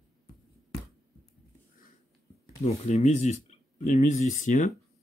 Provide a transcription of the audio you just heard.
Donc les musiciens.